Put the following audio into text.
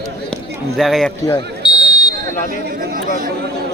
দেখা যাক কি হয়।